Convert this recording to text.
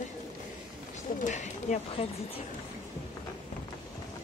Чтобы не обходить.